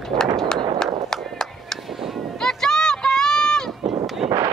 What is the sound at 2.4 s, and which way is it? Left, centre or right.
Run, centre.